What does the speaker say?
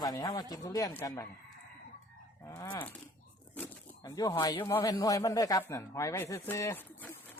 บัดนี้ฮะมากินทุเรียนกันบัดนี้ อันอยู่หอยอยู่หมอเป็นหน่วยมันเด้อครับนั่นหอยไว้ซื่อๆ